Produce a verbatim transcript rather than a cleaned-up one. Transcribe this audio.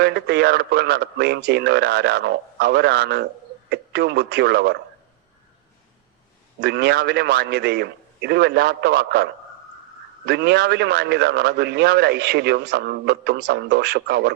വേണ്ടി തയ്യാറെടുപ്പുകൾ നടത്തുകയും ചെയ്യുന്നവരാരാണോ അവരാണ് ഏറ്റവും ബുദ്ധിയുള്ളവർ. ദുന്യാവിലെ മാന്യതയും, ഇതൊരു വല്ലാത്ത വാക്കാണ്. ദുന്യാവിലെ മാന്യത എന്ന് പറഞ്ഞാൽ ദുന്യാവിലെ ഐശ്വര്യവും സമ്പത്തും സന്തോഷമൊക്കെ അവർ.